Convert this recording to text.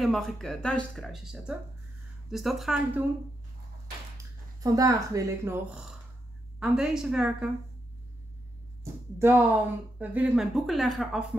Mag ik 1000 kruisjes zetten. Dus dat ga ik doen. Vandaag wil ik nog aan deze werken. Dan wil ik mijn boekenlegger afmaken.